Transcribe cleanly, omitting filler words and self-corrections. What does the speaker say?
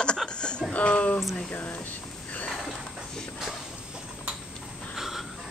Oh my gosh.